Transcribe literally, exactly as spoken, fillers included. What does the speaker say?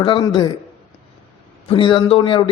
தொடர்ந்து புனித அந்தோணியாருடைய.